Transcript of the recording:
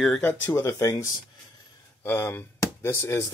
Here, I got two other things. This is